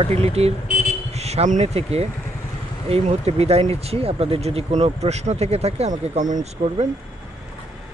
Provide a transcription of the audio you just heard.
ফার্টিলিটির সামনে থেকে এই মুহূর্তে বিদায় নিচ্ছি। আপনাদের যদি কোনো প্রশ্ন থেকে থাকে আমাকে কমেন্টস করবেন।